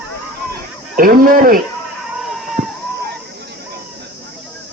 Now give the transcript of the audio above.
Elluri.